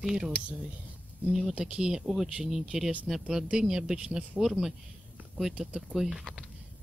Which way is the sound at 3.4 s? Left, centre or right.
Right.